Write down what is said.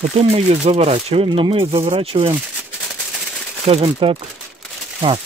Потом мы ее заворачиваем, но мы ее заворачиваем, скажем так,